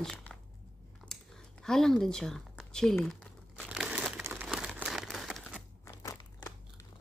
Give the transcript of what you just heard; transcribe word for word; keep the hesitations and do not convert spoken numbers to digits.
Halang din siya. Chili.